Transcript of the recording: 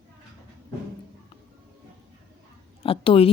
আর তৈরি।